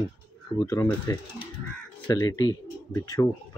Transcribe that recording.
कबूतरों में से सलेटी बिच्छू।